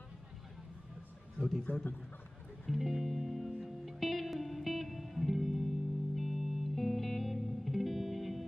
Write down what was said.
Floaty, floaty.